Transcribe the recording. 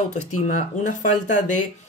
Autoestima, una falta de